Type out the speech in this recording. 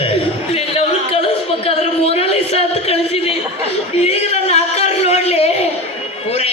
ನಿನ್ನವ್ರು ಕಳಿಸ್ಬೇಕಾದ್ರೆ ಮೋನಾಲಿಸಾ ಅಂತ ಕಳಿಸಿದೆ. ಈಗ ನನ್ನ ಆಕಾರ ನೋಡ್ಲಿ. ಪೂರ.